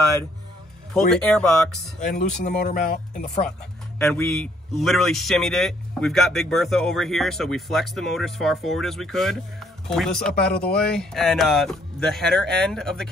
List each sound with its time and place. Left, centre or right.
0.9 s a man's voice: centre
2.0 s speech: left
4.0 s a man's voice: centre